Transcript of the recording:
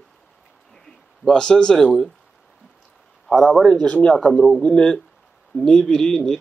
Basezerewe hari abarengeje imyaka 42.